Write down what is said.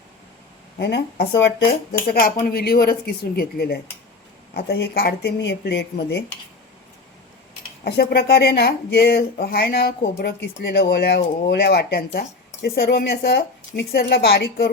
है ना, असं वाटतं जसं का आपण विलीवरच किसून घेतलेलं आहे. आता हे काढते मी हे प्लेटमध्ये. अशा प्रकारे ना जे आहे ना खोबरं किसलेलं ओल्या ओल्या वाट्यांचा, ते सर्व मी असं मिक्सरला बारीक करून.